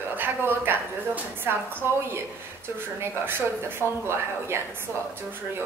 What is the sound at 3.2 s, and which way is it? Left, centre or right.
A woman's voice, right.